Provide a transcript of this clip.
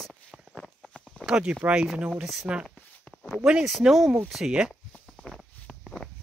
God, you're brave and all this and that. But when it's normal to you,